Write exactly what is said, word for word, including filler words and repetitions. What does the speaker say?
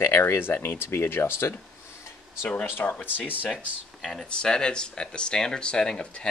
The areas that need to be adjusted. So we're gonna start with C six, and it's set as at the standard setting of ten.